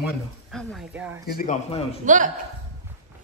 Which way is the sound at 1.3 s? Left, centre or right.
Left.